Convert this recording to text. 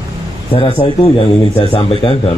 Saya rasa itu yang ingin saya sampaikan dalam.